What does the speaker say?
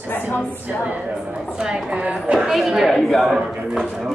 It's like, Yeah, you got it.